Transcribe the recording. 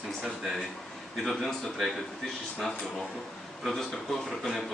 79 від 11.03.2016 року про дострокове припинення.